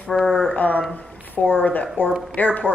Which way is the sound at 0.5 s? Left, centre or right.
Left.